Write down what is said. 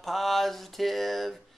Positive.